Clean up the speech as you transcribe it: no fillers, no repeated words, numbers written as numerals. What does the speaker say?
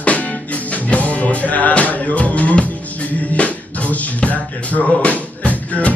いつもの通う道、年だけ取ってく。